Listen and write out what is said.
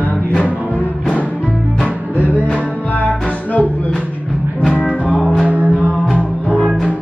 I get home. Living like a snowflake, falling all alone.